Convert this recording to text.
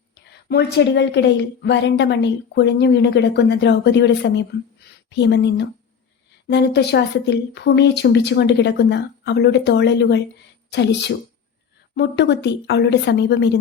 മുൾച്ചെടികൾക്കിടയിൽ വരണ്ട മണ്ണിൽ കുഴഞ്ഞു വീണു കിടക്കുന്ന ദ്രൗപദിയുടെ സമീപം ഭീമൻ നിന്നു. നനുത്ത ശ്വാസത്തിൽ ഭൂമിയെ ചുംബിച്ചുകൊണ്ട് കിടക്കുന്ന അവളുടെ തോളലുകൾ ചലിച്ചു. മുട്ടുകുത്തി അവളുടെ സമീപം ഇരുന്നു.